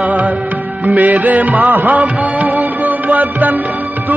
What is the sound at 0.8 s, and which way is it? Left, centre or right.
Music of bollywood, right.